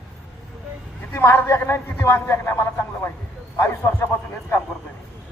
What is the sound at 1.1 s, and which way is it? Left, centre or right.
A man's voice, left.